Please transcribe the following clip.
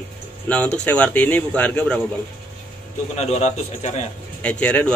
Nah, untuk Stewarti ini buka harga berapa Bang? Itu kena 200 ecernya. Ecernya